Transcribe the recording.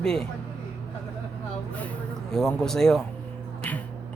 Ewan ko sa'yo.